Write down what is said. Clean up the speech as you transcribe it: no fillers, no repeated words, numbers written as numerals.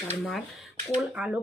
তার মার কোল আলো।